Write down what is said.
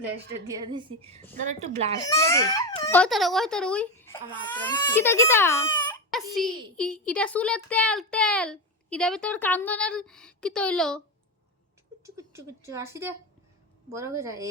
ব্লাশটা দিয়ে দিছি, ধর একটু ব্লাশ দিয়ে দে। ওই তোর, ওই তোর, ওই। আমার কিতা কিতা ইটা চুলের তেল, তেল ইটা তোর কান্দনের কি তৈলো? কুচু কুচু কুচু আসি দে, বড় হয়ে যায়।